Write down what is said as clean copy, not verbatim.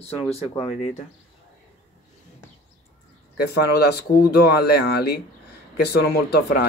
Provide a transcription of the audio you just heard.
Sono queste qua, vedete? Che fanno da scudo alle ali, che sono molto fragili.